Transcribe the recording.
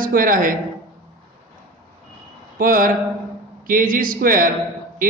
Square आहे per kg square.